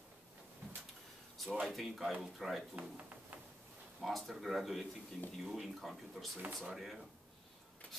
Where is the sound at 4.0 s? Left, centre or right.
Centre.